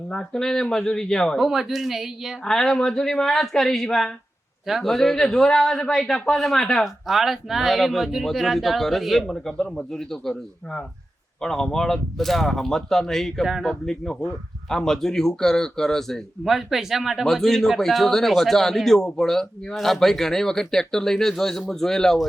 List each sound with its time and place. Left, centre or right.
0.1 s speech: centre
1.5 s speech: centre
2.4 s speech: centre